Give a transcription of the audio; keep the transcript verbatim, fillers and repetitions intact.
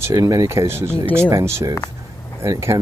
In many cases, We do. expensive, and it can.